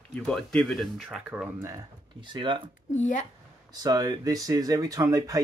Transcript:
You've got a dividend tracker on there. Do you see that? Yep. So this is every time they pay